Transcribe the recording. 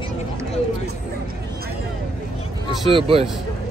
It should bust.